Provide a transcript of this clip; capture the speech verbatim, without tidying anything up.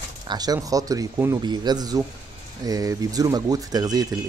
عشان خاطر يكونوا بيغذوا، آه، بيبذلوا مجهود في تغذية.